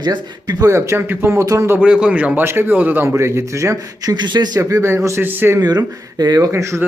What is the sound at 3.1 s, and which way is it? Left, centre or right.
Speech, right.